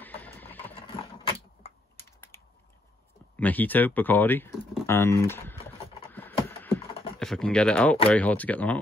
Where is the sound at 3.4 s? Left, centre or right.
Centre.